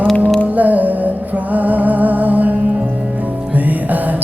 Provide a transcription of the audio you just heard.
เลิศรัก ไม่อาจ